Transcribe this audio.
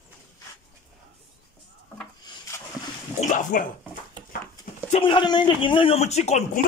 Kumbafu wewe. Tsia mwikhale nende nyinanywe muchikoni.